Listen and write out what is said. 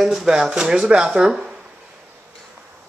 In the bathroom. Here's the bathroom.